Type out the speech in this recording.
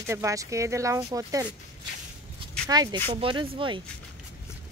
Te bagi, că e de la un hotel. Haide, coborâți voi.